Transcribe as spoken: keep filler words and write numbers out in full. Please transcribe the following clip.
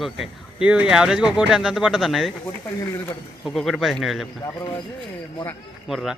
Okay, ఇవి యావరేజ్గా ఒక్కొక్కటి ఎంత ఎంత పడుతుంది అన్న ఇది? ఒకటి పదిహేను వేలు పడుతుంది. ఒక్కొక్కటి పదిహేను వేలు చెప్పిన. జాఫరాబాది మొర. ముర్రా.